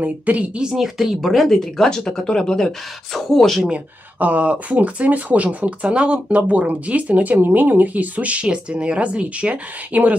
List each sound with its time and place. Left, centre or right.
0.0 s speech: right
0.7 s speech: centre
3.7 s speech: right
7.3 s speech: right